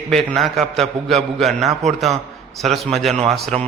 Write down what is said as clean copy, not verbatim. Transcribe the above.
Back ના કાપતા, ફુગ્ગા બુગ્ગા ના ફોડતા. સરસ મજાનો આશ્રમ.